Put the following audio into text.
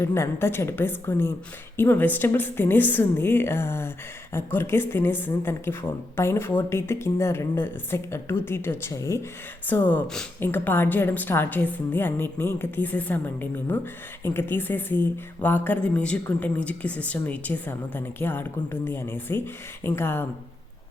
అంతా చెడిపేసుకొని ఈమె వెజిటబుల్స్ తినేస్తుంది, కొరికేసి తినేస్తుంది. తనకి పైన 4 టీత్, కింద 2 టీత్ వచ్చాయి. సో ఇంకా పాడు చేయడం స్టార్ట్ చేసింది అన్నిటినీ. ఇంకా తీసేసామండి మేము. ఇంకా తీసేసి వాకర్ది మ్యూజిక్ ఉంటే మ్యూజిక్ సిస్టమ్ ఇచ్చేసాము తనకి, ఆడుకుంటుంది అనేసి. ఇంకా.